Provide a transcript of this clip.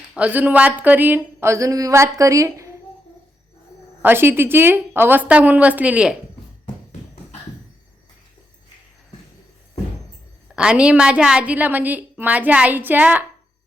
अजून वाद करीन, अजून विवाद करीन, अशी तिची अवस्था होऊन बसलेली आहे. आणि माझ्या आजीला म्हणजे माझ्या आईच्या.